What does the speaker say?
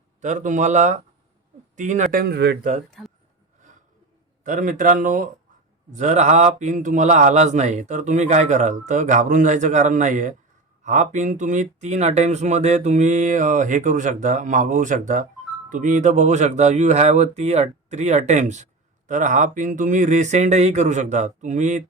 तर तुम्हाला तीन अटेम्प्ट भेटतात. तर मित्रांनो, जर हा पिन तुम्हाला आलाच नाही तर तुम्ही काय कराल? तर घाबरून जायचं कारण नाही आहे. हा पिन तुम्ही तीन अटेम्प्ट्समध्ये तुम्ही हे करू शकता, मागवू शकता. तुम्ही इथं बघू शकता, "You have three attempts." तर हा पिन तुम्ही रिसेंडही करू शकता तुम्ही.